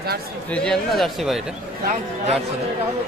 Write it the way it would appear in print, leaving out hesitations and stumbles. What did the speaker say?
Friesian না jersey ভাই? এটা জার্সি না?